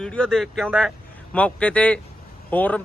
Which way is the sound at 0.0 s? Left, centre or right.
Centre.